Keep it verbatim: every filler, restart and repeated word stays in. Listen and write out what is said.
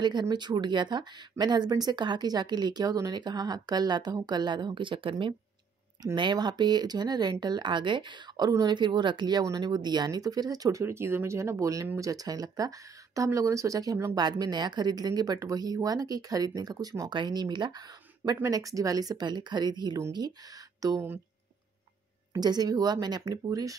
घर में छूट गया था। मैंने हस्बैंड से कहा कि जाके लेके आओ, तो उन्होंने कहा हाँ कल लाता हूँ कल लाता हूँ के चक्कर में नए वहाँ पे जो है ना रेंटल आ गए और उन्होंने फिर वो रख लिया, उन्होंने वो दिया नहीं। तो फिर ऐसे छोटी छोटी चीज़ों में जो है ना बोलने में मुझे अच्छा नहीं लगता। तो हम लोगों ने सोचा कि हम लोग बाद में नया खरीद लेंगे, बट वही हुआ ना कि ख़रीदने का कुछ मौका ही नहीं मिला। बट मैं नेक्स्ट दिवाली से पहले ख़रीद ही लूँगी। तो जैसे भी हुआ मैंने अपनी पूरी।